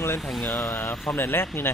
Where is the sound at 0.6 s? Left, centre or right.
Left.